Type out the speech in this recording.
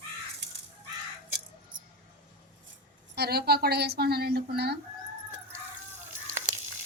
కరివేపాకు కూడా వేసుకుంటున్నానండి ఇప్పుడు నేను.